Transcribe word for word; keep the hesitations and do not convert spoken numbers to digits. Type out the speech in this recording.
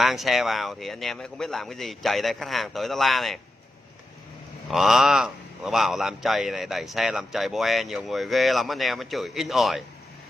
Mang xe vào thì anh em ấy không biết làm cái gì, chày đây khách hàng tới nó la này. Đó, nó bảo làm chày này, đẩy xe làm chày boe, nhiều người ghê lắm anh em mới chửi in ỏi.